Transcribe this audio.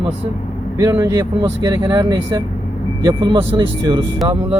Bir an önce yapılması gereken her neyse yapılmasını istiyoruz. Yağmurlar.